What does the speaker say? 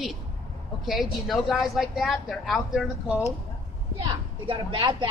Okay, do you know guys like that? They're out there in the cold. Yeah, they got a bad back.